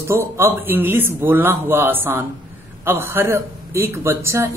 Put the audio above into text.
तो अब इंग्लिश बोलना हुआ आसान। अब हर एक बच्चा।